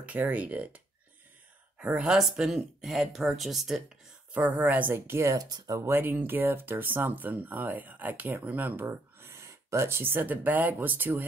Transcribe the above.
Carried it. Her husband had purchased it for her as a gift, a wedding gift or something. I can't remember. But she said the bag was too